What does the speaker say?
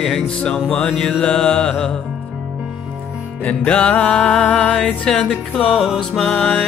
Someone you love. And I tend to close my